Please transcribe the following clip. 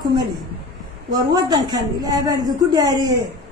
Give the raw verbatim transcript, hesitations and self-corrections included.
Kuma lihin. War waddankan Ilaah baan idinku dhaariye.